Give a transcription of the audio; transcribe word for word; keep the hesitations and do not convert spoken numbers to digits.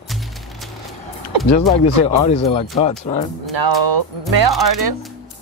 Just like they say, artists are like thoughts, right? No, male artists.